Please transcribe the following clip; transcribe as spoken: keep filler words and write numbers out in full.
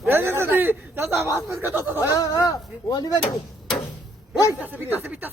এই যে চাচা, মাছ মাছ চাচা। ওলি বাড়ি। ওই। পিতাছে, পিতাছে।